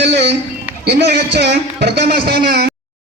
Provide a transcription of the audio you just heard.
ಇನ್ನೂ ಹೆಚ್ಚು ಪ್ರಥಮ ಸ್ಥಾನ.